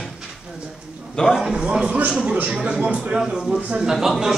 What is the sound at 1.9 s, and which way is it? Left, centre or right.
A man's voice, right.